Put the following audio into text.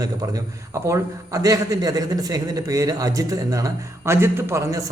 എന്നൊക്കെ പറഞ്ഞു. അപ്പോൾ അദ്ദേഹത്തിന്റെ സ്നേഹിതന്റെ പേര് അജിത്ത് എന്നാണ്. അജിത്ത് പറഞ്ഞ